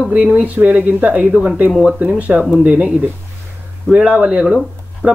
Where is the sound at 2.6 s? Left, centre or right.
Right.